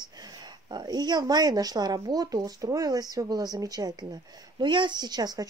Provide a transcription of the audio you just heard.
И я в мае нашла работу, устроилась, все было замечательно. Но я сейчас хочу.